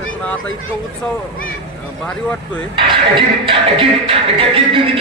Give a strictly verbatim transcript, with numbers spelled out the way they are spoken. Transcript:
पण आता इतका उत्सव अं, भारी वाटतोय.